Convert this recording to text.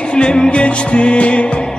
İklim geçti.